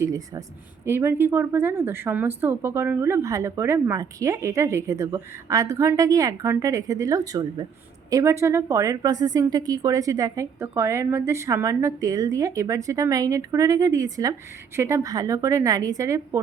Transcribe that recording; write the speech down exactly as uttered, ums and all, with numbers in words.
Chilli sauce. এইবার কি করবো জানো তো, সমস্ত উপকরণগুলো ভালো করে মাখিয়ে এটা রেখে দেবো। আধ ঘন্টা কি এক ঘন্টা রেখে দিলেও চলবে। এবার চলো পরের প্রসেসিংটা কী করেছি দেখাই। তো কড়াইয়ের মধ্যে সামান্য তেল দিয়ে এবার যেটা ম্যারিনেট করে রেখে দিয়েছিলাম সেটা ভালো করে নাড়িয়ে চাড়িয়ে।